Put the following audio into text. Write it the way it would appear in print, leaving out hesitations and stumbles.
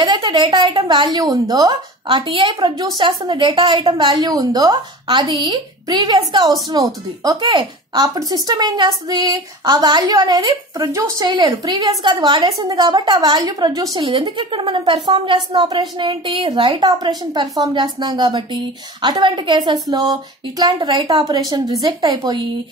ఏదైతే data item value ఉందో, ఆ టీఐ ప్రొడ్యూస్ చేస్తున్న data item value ఉందో అది ప్రీవియస్ గా అవసరం అవుతుంది. ఓకే, అప్పుడు సిస్టమ్ ఏం చేస్తుంది? ఆ వాల్యూ అనేది ప్రొడ్యూస్ చేయలేదు. ప్రీవియస్ గా అది వాడేసింది కాబట్టి ఆ వాల్యూ ప్రొడ్యూస్ చేయలేదు. ఎందుకు ఇక్కడ మనం పెర్ఫార్మ్ చేస్తున్న ఆపరేషన్ ఏంటి? Right operation perform చేస్తున్నాం కాబట్టి అటువంటి కేసెస్ లో ఇట్లాంటి right operation reject అయిపోయి.